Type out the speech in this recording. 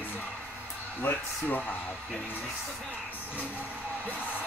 Let's see what happens.